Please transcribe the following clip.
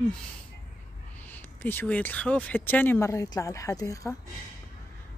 في شوية الخوف حتى تاني مرة يطلع الحديقة.